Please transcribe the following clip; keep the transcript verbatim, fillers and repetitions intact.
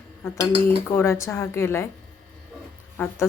आता मी कोरा चहा केला आहे. आता.